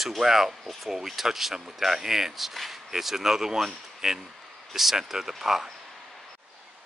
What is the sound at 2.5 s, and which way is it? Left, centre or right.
Speech, centre.